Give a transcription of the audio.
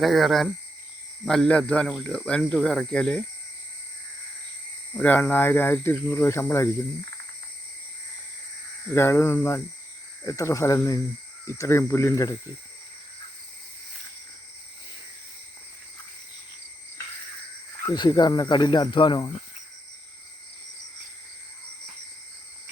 കയറാൻ നല്ല അധ്വാനമുണ്ട്. വൻ തുക ഇറക്കിയാൽ ഒരാളിന് 1000 1200 രൂപ ശമ്പളമായിരിക്കുന്നു. ഒരാൾ നിന്നാൽ എത്ര സ്ഥലം നീങ്ങും ഇത്രയും പുല്ലിന്റെ ഇടയ്ക്ക്? കൃഷിക്കാരന് കഠിന അധ്വാനമാണ്.